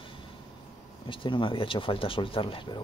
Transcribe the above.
Este no me había hecho falta soltarle, pero